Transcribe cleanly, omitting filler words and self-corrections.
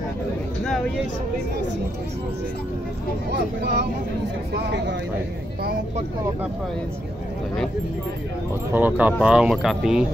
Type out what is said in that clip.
Não, e aí são bem macinhos. Palma pode colocar pra eles. Tá vendo? Pode colocar palma, capim.